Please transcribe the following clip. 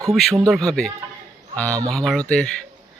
খুবই সুন্দরভাবে মহাভারতের।